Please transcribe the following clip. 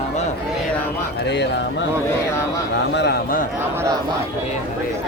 Rama Hare Rama Rama Rama Rama Rama Hare Hare.